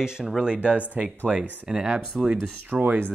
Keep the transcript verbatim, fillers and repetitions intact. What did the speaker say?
Really does take place, and it absolutely destroys the